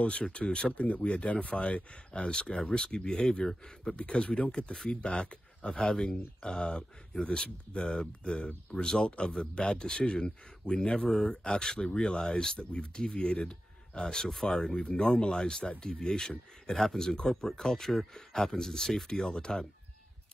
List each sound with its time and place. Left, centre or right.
0.0 s speech: left
3.9 s speech: left
12.5 s speech: left; by 14.8 s centre
14.8 s speech: left